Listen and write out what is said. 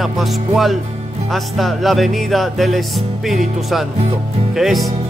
Pascual hasta la venida del Espíritu Santo, que es